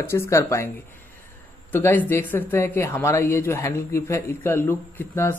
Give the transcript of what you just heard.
Purchase कर पाएंगे। तो गाइस देख सकते हैं कि हमारा ये जो हैंडल ग्रिप है इसका लुक कितना